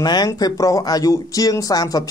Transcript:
ណាងភេទប្រុសអាយុជាង30។